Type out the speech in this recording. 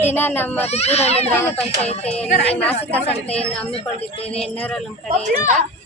ದಿನ ನಮ್ಮ ದಿಬ್ಬೂರಹಳ್ಳಿ ಗ್ರಾಮ ಪಂಚಾಯಿತಿಯಲ್ಲಿ ಮಾಸಿಕ ಸಂತೆಯನ್ನು ಹಮ್ಮಿಕೊಂಡಿದ್ದೇವೆ NRLM ಕಡೆಯಿಂದ.